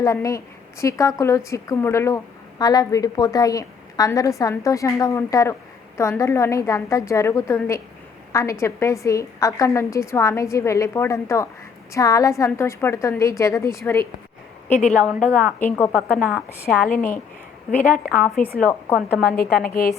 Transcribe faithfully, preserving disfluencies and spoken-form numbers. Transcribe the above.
అన్నీ చికాకులు చిక్కుముడులు అలా విడిపోతాయి. అందరూ సంతోషంగా ఉంటారు. తొందరలోనే ఇదంతా జరుగుతుంది అని చెప్పేసి అక్కడి నుంచి స్వామీజీ వెళ్ళిపోవడంతో చాలా సంతోషపడుతుంది జగదీశ్వరి. ఇది ఇలా ఉండగా ఇంకో పక్కన శాలిని విరాట్ ఆఫీసులో కొంతమంది తనకి.